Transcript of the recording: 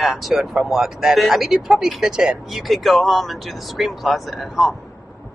to and from work, then, I mean, you'd probably fit in. You could go home and do the Scream Closet at home.